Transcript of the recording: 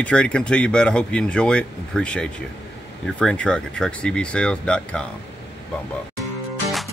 Trade to come to you, but I hope you enjoy it and appreciate you. Your friend Truck at truckcbsales.com. Bum bum.